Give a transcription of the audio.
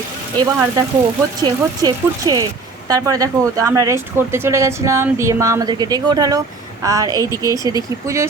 এবার দেখো হচ্ছে হচ্ছে ফুটছে। তারপরে দেখো তো আমরা রেস্ট করতে চলে গেছিলাম, দিয়ে মা আমাদেরকে ডেকে ওঠালো। আর এইদিকে এসে দেখি পুজো।